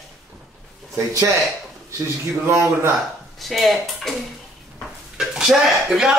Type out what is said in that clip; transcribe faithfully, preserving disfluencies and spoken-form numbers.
Say chat. Should she keep it long or not? Chat. Chat. If y'all